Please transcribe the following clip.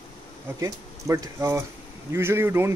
Okay, but usually you don't